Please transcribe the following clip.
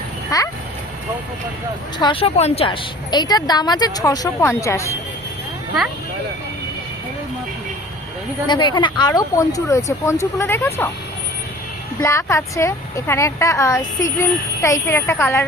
হ্যাঁ, 650। এইটার দাম আছে 650। হ্যাঁ, দেখো এখানে আরো পঞ্চু রয়েছে। পঞ্চুগুলো দেখেছো? ব্ল্যাক আছে, এখানে একটা সি গ্রিন টাইপের একটা কালার।